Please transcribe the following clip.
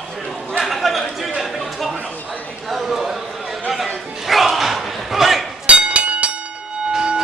Yeah, I think I can do that. I think I'm tough enough. No.